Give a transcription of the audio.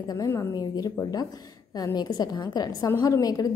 තමයි මම මේ විදිහට පොඩ්ඩක් මේක සටහන් කරන්නේ. සමහරු මේකට.